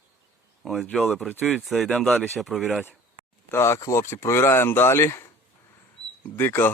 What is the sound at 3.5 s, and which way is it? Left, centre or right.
Speech, left.